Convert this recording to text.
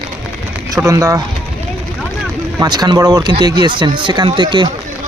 ছোটনদা মাঝখান বরাবর কিন্তু এগিয়ে এসছেন, সেখান থেকে।